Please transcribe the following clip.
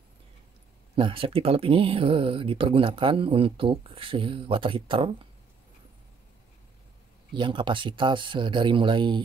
Nah, safety valve ini dipergunakan untuk water heater yang kapasitas dari mulai